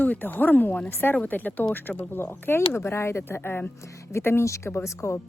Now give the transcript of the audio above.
Гормони, все робите для того, щоб було окей. Вибираєте вітамінчики обов'язково.